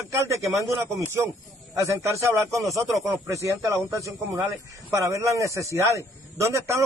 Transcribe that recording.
Alcalde que mande una comisión a sentarse a hablar con nosotros, con los presidentes de la Junta de Acción Comunales, para ver las necesidades. ¿Dónde están los